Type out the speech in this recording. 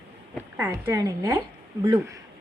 പാറ്റേണിലെ blue.